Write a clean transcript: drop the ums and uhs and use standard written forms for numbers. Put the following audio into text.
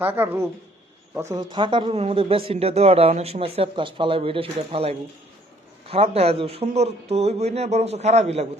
থাকার রুম, অথচ থাকার রুমের মধ্যে বেসিনটা দেওয়াটা অনেক সময় স্যাপ কাজ ফালাইবো, এটা সেটা ফালাইবো, খারাপ দেখা যাবে, সুন্দর তো ওই বই না, বরঞ্চ খারাপই লাগবে।